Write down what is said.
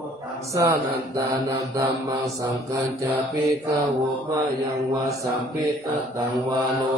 Sarantānaṃ dhammaṃ saṅghañca bhikkhavo, bhayaṃ vā chambhitattaṃ vā